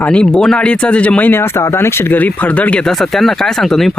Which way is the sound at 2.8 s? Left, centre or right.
Centre.